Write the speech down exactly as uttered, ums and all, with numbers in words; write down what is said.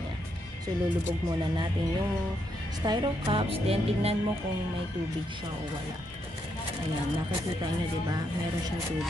So, lulubog muna natin yung styro cups. Then, tignan mo kung may tubig siya o wala. Ayan, nakikita nyo, diba? Meron siyang tubig.